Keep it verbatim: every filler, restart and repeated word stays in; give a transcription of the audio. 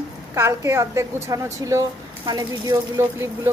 কালকে অর্ধেক গুছানো ছিল, মানে ভিডিওগুলো ক্লিপগুলো।